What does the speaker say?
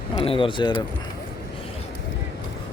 അങ്ങനെ കുറച്ച് നേരം.